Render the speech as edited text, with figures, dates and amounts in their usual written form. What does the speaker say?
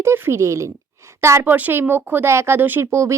ফিরে এলেন। তারপর সেই মোক্ষদা একাদশীর পবিত্র।